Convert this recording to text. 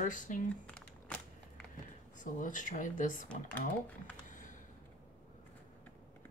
Bursting. So let's try this one out.